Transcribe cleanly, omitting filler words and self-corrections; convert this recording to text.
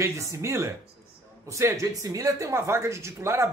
JDC Miller. Ou seja, JDC Miller tem uma vaga de titular.